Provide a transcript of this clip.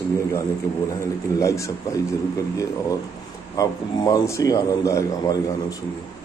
सुनिए, गाने के बोल हैं, लेकिन लाइक सब्सक्राइब जरूर करिए और आपको मानसिक आनंद आएगा हमारे गाने सुनिए।